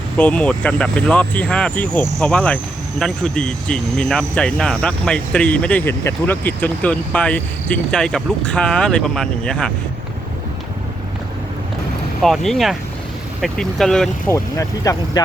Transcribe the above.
โปรโมทกันแบบเป็นรอบที่ 5 ที่ 6 เพราะว่าอะไร นั่นคือดีจริง มีน้ำใจน่ารักไมตรีไม่ได้เห็นแก่ธุรกิจจนเกินไป จริงใจกับลูกค้าอะไรประมาณอย่างเงี้ยฮะ อ๋อนี่ไง ไอติมเจริญผลนะที่ดั